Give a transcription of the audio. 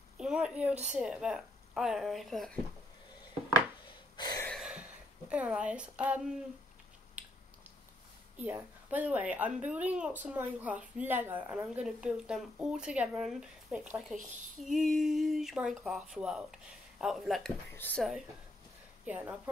You might be able to see it, but I don't know, but anyways, yeah. By the way, I'm building lots of Minecraft Lego, and I'm going to build them all together and make like a huge Minecraft world out of Lego. So, yeah, and I'll